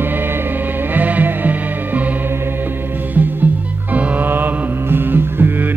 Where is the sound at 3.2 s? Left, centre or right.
Right.